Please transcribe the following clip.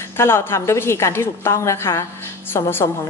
ถ้าเราทำด้วยวิธีการที่ถูกต้องนะคะ ส่วนผสมของ